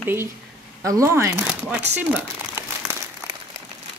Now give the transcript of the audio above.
Be a lion like Simba.